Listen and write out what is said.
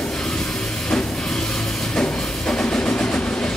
(no speech)